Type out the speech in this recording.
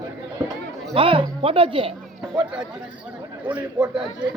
போட்டாச்சு. போட்டாச்சு, புளி போட்டாச்சு.